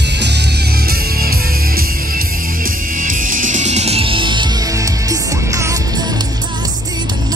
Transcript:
(no speech)